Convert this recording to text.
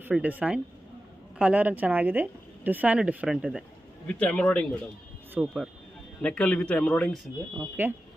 Full design, colour ಚೆನ್ನಾಗಿದೆ, design different ಇದೆ. With embroidering madam. Super. ನೆಕ್ಕಲ್ಲಿ with ಎಂಬ್ರಾಯ್ಡಿಂಗ್ಸ್ ಇದೆ. Okay.